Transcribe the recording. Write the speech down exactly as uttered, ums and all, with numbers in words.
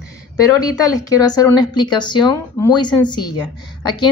Pero ahorita les quiero hacer una explicación muy sencilla. Aquí